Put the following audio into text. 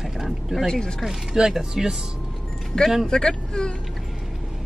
Pack it on. Do it like Jesus Christ. Do it like this. You just good. Is that good?